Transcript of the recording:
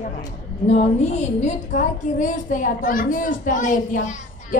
No niin, nyt kaikki ryystäjät on ryystäneet ja.